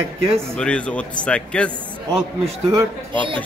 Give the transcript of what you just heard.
8 138 64.